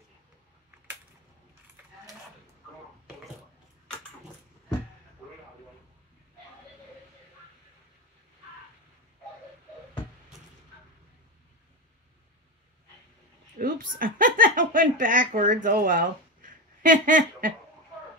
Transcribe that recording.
Oops, that went backwards. Oh well.